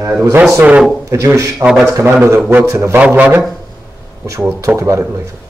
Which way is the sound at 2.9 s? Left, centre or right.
Centre.